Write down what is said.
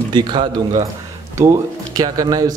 दिखा दूंगा। तो क्या करना है।